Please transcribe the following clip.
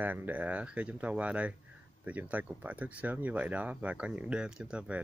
Để khi chúng ta qua đây thì chúng ta cũng phải thức sớm như vậy đó, và có những đêm chúng ta về.